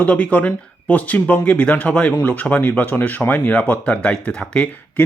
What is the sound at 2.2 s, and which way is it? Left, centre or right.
Speech, left.